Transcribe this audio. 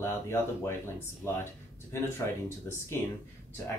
Allow the other wavelengths of light to penetrate into the skin to